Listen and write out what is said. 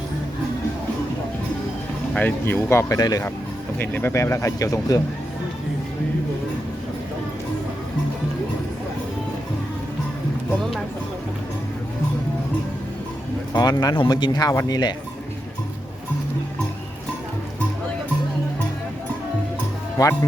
ใครหิวก็ไปได้เลยครับผมเห็นในแป๊บๆแล้วไข่เจียวทรงเครื่อง ตอนนั้นผมมากินข้าววัดนี้แหละ วัด